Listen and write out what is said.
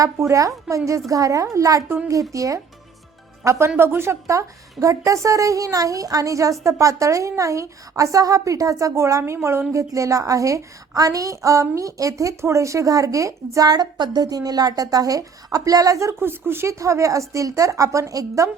पुऱ्या म्हणजेच घाऱ्या लाटून घेतेय. आपण बघू शकता, घट्टसरही नाही आणि जास्त पातळही नाही असा हा पिठाचा गोळा मी मळून घेतलेला आहे. आणि मी येथे थोडेसे घारगे जाड पद्धतीने लाटत आहे. आपल्याला जर खुसखुशीत हवे असतील तर आपण एकदम